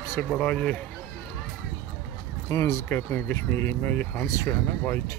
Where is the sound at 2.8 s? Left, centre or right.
Left.